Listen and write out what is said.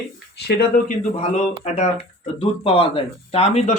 সেটাতেও কিন্তু ভালো একটা দুধ পাওয়া যায়। তা আমি।